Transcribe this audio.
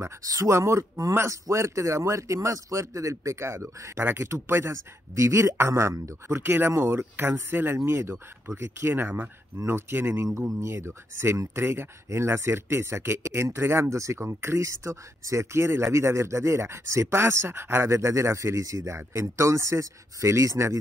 Su amor más fuerte de la muerte, más fuerte del pecado, para que tú puedas vivir amando. Porque el amor cancela el miedo, porque quien ama no tiene ningún miedo, se entrega en la certeza que entregándose con Cristo se adquiere la vida verdadera, se pasa a la verdadera felicidad. Entonces, feliz Navidad.